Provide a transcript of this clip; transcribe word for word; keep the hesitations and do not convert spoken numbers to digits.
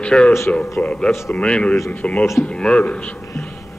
Carousel Club. That's the main reason for most of the murders.